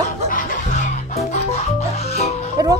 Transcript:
Pedro.